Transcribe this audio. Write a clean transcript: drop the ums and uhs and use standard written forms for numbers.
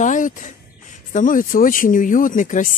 Становится очень уютный, красивый.